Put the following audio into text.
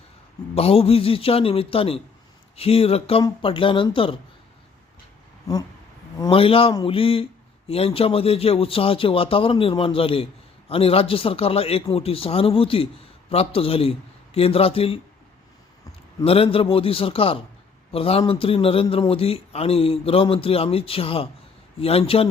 भाऊबीजीच्या निमित्ताने ही रक्कम पडल्यानंतर महिला, मुली यांच्यामध्ये जे उत्साहाचे वातावरण निर्माण झाले आणि राज्य सरकारला एक मोठी सहानुभूती प्राप्त झाली. केंद्रातील नरेंद्र मोदी सरकार, प्रधानमंत्री नरेंद्र मोदी आणि गृहमंत्री अमित शहा यांच्या.